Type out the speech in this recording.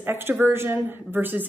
Extroversion versus